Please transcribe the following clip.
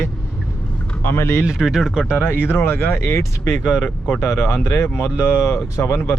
ಆಮೇಲೆ ಇಲ್ಲಿ ಟ್ವೀಟರ್ ಕೊಟ್ಟಾರ. ಇದ್ರೊಳಗೆ 8 ಸ್ಪೀಕರ್ ಕೊಟ್ಟಾರ. ಅಂದರೆ ಮೊದಲು 7.